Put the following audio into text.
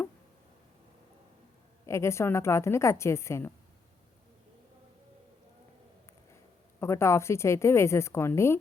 Extra ఉన్న క్లాత్ని cut చేసాను. ఒక టాప్ స్టిచ్ అయితే వేసేసుకోండి.